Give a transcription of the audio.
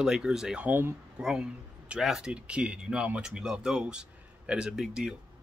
Lakers, a homegrown drafted kid. You know how much we love those. That is a big deal.